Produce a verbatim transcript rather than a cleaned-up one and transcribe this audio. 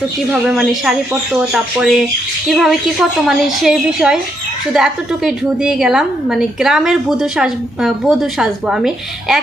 কিভাবে মানে শাড়ি পরতো, তারপরে কিভাবে কি করতো, মানে সেই বিষয় শুধু এতটুকুই ঢু দিয়ে গেলাম। মানে গ্রামের বধূ সাজ বধূ সাজবো আমি।